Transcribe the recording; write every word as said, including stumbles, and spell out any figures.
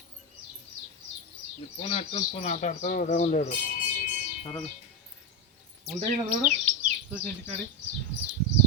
మీరు ఫోన్ పెట్టుకొని ఫోన్ ఆట ఆడతా లేడు. సరే, ఉంటాయి కదా చూడు, చూసి ఇంటికాడి.